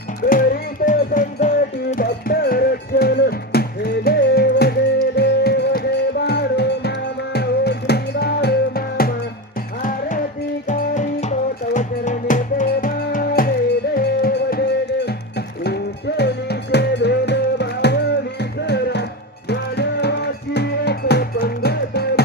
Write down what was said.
करीतो संकटी भक्त रक्षण. जय देव जय देव जय बाळू मामा, ओ श्री बाळू मामा, आरती करीतो तव चरणी प्रेमा. जय देव जय देव. ऊंच नीचे भेदभाव विसरा, मानवाची एक पंगत.